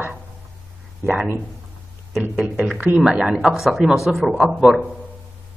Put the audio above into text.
يعني القيمة، يعني أقصى قيمة صفر وأكبر.